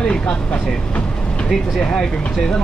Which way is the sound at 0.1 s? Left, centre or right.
Left.